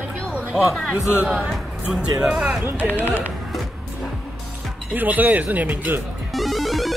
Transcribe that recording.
哦，又是尊姐的，尊姐的。为什么这个也是你的名字？